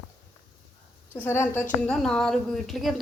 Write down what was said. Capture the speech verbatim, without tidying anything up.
చూసారా ఎంత వచ్చిందో, నాలుగు వీటికి.